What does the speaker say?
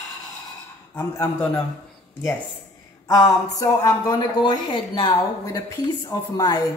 I'm gonna, yes. So I'm gonna go ahead now with a piece of my